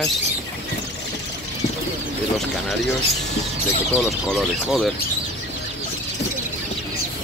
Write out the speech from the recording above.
De los canarios de todos los colores, joder.